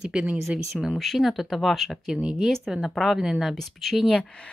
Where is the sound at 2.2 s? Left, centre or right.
Centre.